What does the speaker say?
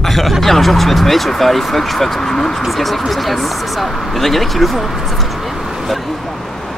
Dire un jour tu vas te réveiller, tu vas faire allez fuck, je fais un tour du monde, je me casse avec mon sac à dos. C'est ça. Il y en a qui le font, hein. Ça ferait du bien.